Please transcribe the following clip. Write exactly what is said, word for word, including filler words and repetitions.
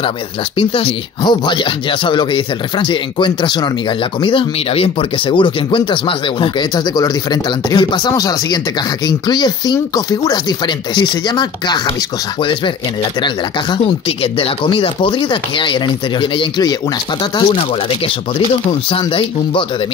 Vez las pinzas y... oh, vaya, ya sabe lo que dice el refrán. Si encuentras una hormiga en la comida, mira bien porque seguro que encuentras más de una, aunque esta es de color diferente al anterior. Y pasamos a la siguiente caja, que incluye cinco figuras diferentes y se llama Caja Viscosa. Puedes ver en el lateral de la caja un ticket de la comida podrida que hay en el interior. Y en ella incluye unas patatas, una bola de queso podrido, un sundae, un bote de